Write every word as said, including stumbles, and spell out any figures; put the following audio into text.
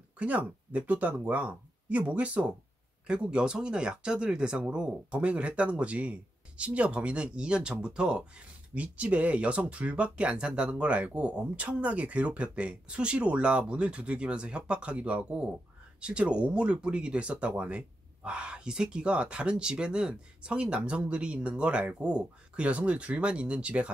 그냥 냅뒀다는 거야. 이게 뭐겠어? 결국 여성이나 약자들을 대상으로 범행을 했다는 거지. 심지어 범인은 이 년 전부터 윗집에 여성 둘밖에 안 산다는 걸 알고 엄청나게 괴롭혔대. 수시로 올라와 문을 두들기면서 협박하기도 하고 실제로 오물을 뿌리기도 했었다고 하네. 와, 이 새끼가 다른 집에는 성인 남성들이 있는 걸 알고 그 여성들 둘만 있는 집에